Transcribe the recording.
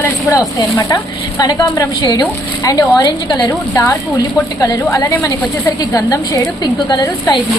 Colours కూడా వస్తాయి అనమాట. కనకాంబరం shade and orange colour, dark ఉల్లిపొట్టు colour, అలానే మనకి వచ్చేసరికి గంధం shade, pink colour, sky blue.